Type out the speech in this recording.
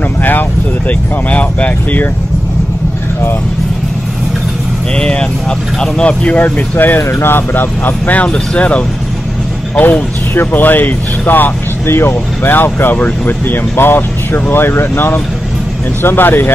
Them out so that they come out back here. And I don't know if you heard me say it or not, but I found a set of old Chevrolet stock steel valve covers with the embossed Chevrolet written on them, and somebody